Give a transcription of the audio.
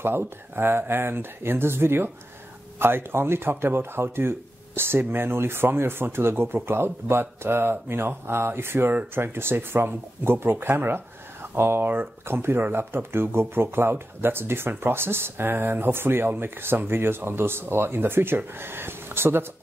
Cloud. And in this video, I only talked about how to save manually from your phone to the GoPro Cloud. But if you're trying to save from GoPro camera or computer or laptop to GoPro Cloud, that's a different process, and hopefully I'll make some videos on those in the future. So that's